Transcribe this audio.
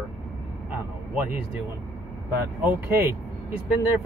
I don't know what he's doing, but okay. He's been there.